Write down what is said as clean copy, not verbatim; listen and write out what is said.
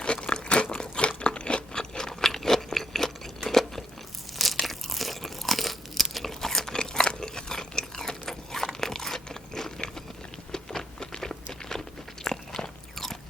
(no speech)